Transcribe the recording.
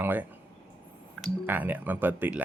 ไว้ เนี่ยมันเปิดติดแล้ว